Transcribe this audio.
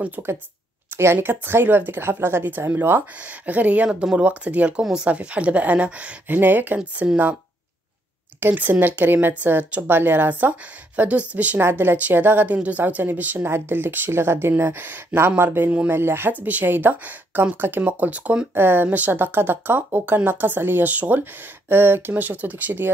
كنتو يعني كتخيلوها في ديك الحفلة غادي تعملوها، غير هي نظموا الوقت ديالكم وصافي. فحال دابا أنا هنايا كنتسنى الكريمات تشبر لي راسها، فدوزت باش نعدل هادشي هذا. غادي ندوز عاوتاني باش نعدل داكشي اللي غادي نعمر به المملحات باش هيدا كنبقى كما قلت لكم ماشية دقه دقه وكنقص عليا الشغل. كما شفتوا داكشي ديال.